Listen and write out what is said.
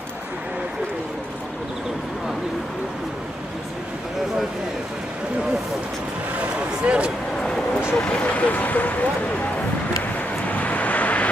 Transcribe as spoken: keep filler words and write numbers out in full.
Що, будете всі?